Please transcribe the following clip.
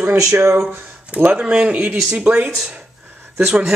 We're going to show Leatherman EDC blades. This one